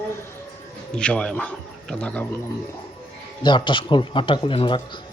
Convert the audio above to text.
জয় মা। একটা দাগা দে, আটটা খোল, আটটা খুলে রাখ।